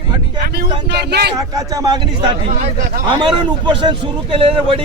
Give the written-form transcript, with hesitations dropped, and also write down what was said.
आम्ही उठणार नाही. हक्काच्या मागणीसाठी आमरण उपोषण सुरू केलेले.